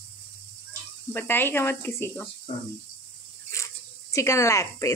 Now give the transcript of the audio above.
बताइएगा मत किसी को। Chicken leg piece.